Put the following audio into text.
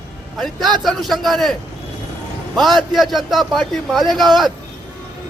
आणि त्याच अनुषंगाने भारतीय जनता पार्टी मालेगावात.